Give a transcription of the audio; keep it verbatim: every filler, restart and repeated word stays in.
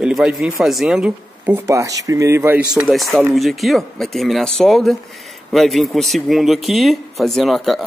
Ele vai vir fazendo por parte. Primeiro ele vai soldar esse talude aqui, ó, vai terminar a solda. Vai vir com o segundo aqui, fazendo a,